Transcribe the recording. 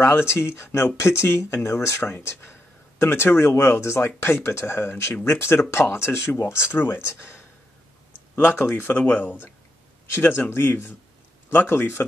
Morality, no pity, and no restraint. The material world is like paper to her, and she rips it apart as she walks through it. Luckily for the world, she doesn't leave. Luckily for